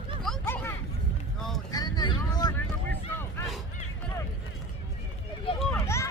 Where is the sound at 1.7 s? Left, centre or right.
Centre.